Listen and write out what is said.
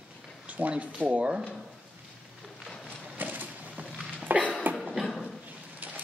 24.